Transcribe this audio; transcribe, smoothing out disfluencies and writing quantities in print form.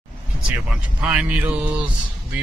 You can see a bunch of pine needles, leaves.